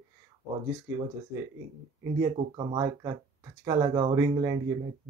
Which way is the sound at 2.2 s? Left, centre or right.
Centre.